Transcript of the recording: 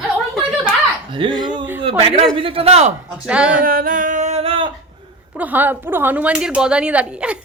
Background মিউজিকটা দাও। পুরো হনুমানজির গদা নিয়ে দাঁড়িয়ে।